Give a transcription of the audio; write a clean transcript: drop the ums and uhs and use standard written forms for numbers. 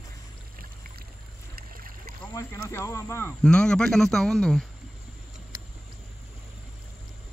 ¿Cómo es que no se ahogan, va? No, capaz que no está hondo.